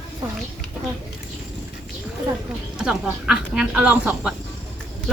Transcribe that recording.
สองพอ สองพอ เอาสองพอ อ่ะ งั้นเอาลองสองก่อน